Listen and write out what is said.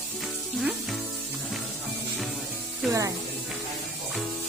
หืม คืออะไร?